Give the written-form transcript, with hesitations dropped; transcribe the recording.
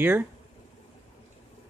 Here.